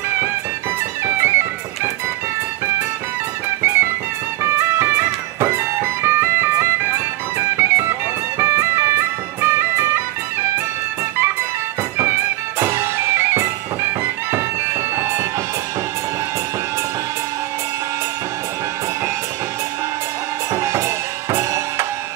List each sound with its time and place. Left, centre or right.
1.0 s music: right
3.6 s music: right
12.0 s music: right
14.3 s bagpipes: right
20.5 s drum: right